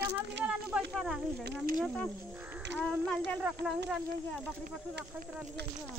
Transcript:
हमनी वाला बैठा रही हमनी तो माल जाल रखल ही रहलियै, बकरी पशु रखैत रहलियै।